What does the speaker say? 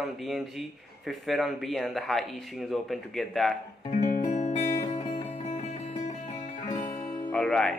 On D and G, fifth fret on B, and the high E string is open to get that. Alright.